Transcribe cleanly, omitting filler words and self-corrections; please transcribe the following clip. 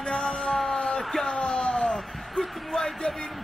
هناك. قلت واي دەبینم.